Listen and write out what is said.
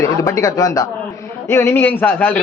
ಇದು ಬಡ್ಡಿ ಖರ್ಚು ಅಂತ. ಈಗ ನಿಮಗೆ ಹೆಂಗ್ ಸ್ಯಾಲ್ರಿ?